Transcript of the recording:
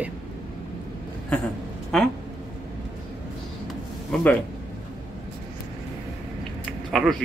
Eh? Vabbè. Arroz.